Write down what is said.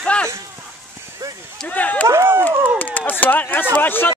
Get that. That's right. That's right. Shut.